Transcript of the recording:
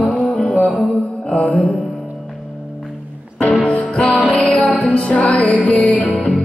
Call me up and try again.